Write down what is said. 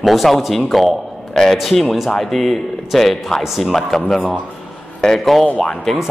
冇修剪過，黐滿晒啲即係排泄物咁樣咯。個環境。